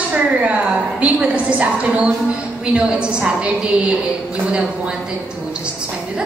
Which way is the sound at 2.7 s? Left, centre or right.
Centre.